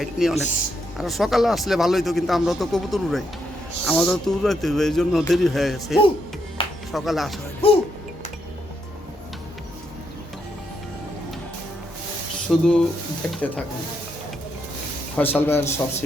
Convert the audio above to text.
নিয়ে অনেক। আর সকালে আসলে ভালোই তো, কিন্তু আমরা তো কবুতর উড়াই, আমাদের তো উড়াইতে হবে, এই জন্য দেরি হয়ে গেছে, সকালে আসা হয়। শুধু দেখতে থাকুন ফয়সাল ভাইয়ের সব।